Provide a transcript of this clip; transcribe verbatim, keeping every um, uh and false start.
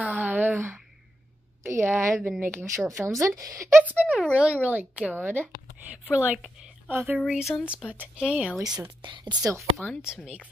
Uh, yeah, I've been making short films, and it's been really, really good for, like, other reasons, but hey, at least it's still fun to make.